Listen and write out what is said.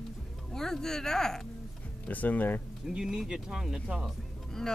Where's it at? It's in there. You need your tongue to talk. No.